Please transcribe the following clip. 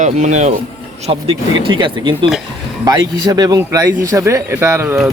মানে সব দিক থেকে ঠিক আছে, কিন্তু বাইক হিসাবে এবং প্রাইস হিসাবে এটার।